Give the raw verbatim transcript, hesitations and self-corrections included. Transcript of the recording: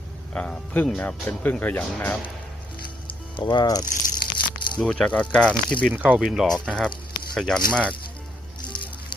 อ่าผึ้งนะครับ เป็นผึ้งขยันนะครับ เพราะว่า ดูจากอาการที่บินเข้าบินออกนะครับ ขยันมาก